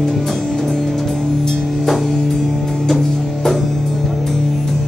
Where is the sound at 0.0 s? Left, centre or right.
Centre.